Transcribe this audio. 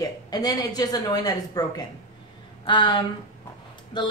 And then it's just annoying that it's broken. The